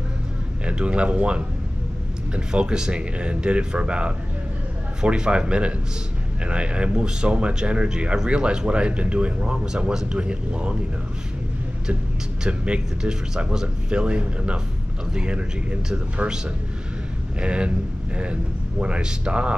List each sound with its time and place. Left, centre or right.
0.7 s speech: right
12.4 s speech: right
17.4 s speech: right